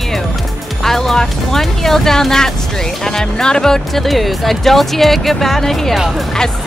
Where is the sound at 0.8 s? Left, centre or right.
Centre.